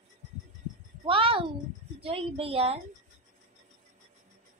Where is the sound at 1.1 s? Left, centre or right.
Right.